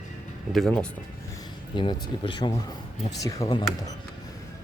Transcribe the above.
90. І причому на всіх елементах.